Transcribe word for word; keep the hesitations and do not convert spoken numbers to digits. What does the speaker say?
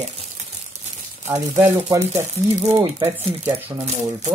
A livello qualitativo i pezzi mi piacciono molto.